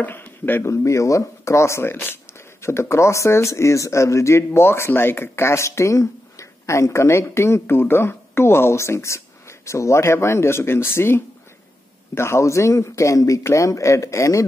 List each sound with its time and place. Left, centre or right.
0.0 s speech: left
0.7 s speech: left